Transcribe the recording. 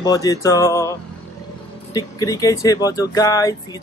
बजेछ, टिक्रिकै 6 बज्यो गाइस।